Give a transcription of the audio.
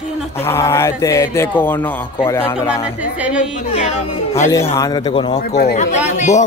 Ay, te conozco, Alejandra. Estoy tomando esto en serio y quiero. Alejandra, te conozco. Vos.